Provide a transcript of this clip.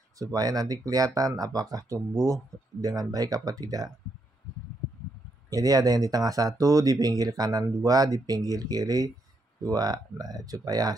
supaya nanti kelihatan apakah tumbuh dengan baik apa tidak. Jadi ada yang di tengah satu, di pinggir kanan dua, di pinggir kiri dua. Nah, supaya